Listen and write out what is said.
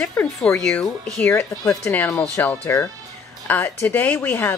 Different for you here at the Clifton Animal Shelter. Today we have